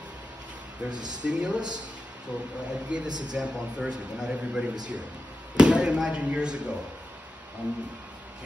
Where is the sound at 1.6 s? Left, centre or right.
Right.